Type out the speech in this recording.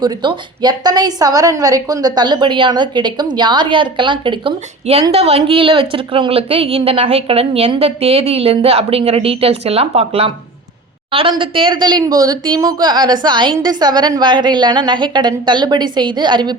குறித்தும், எத்தனை சவரன் வரைக்கும் இந்த தள்ளுபடியானது கிடைக்கும், யார் யாருக்கெல்லாம் கிடைக்கும், எந்த வங்கியில் வச்சிருக்கிறவங்களுக்கு இந்த நகைக்கடன் எந்த தேதியிலிருந்து அப்படிங்கிற டீட்டெயில்ஸ் எல்லாம் பார்க்கலாம். கடந்த தேர்தலின் போது திமுக அரசு 5 சவரன் வரையிலான நகைக்கடன் தள்ளுபடி செய்து அறிவிப்பு.